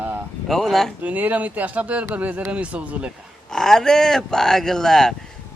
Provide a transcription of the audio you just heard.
হবো না? তুই এরমই তেষ্টা তৈরি করবি যেরমই সবজু লেখা। আরে পাগলা।